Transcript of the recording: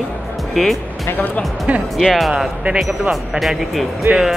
Okay. Naik kapal terbang. Ya, kita naik kapal terbang. Tak ada RJK. Kita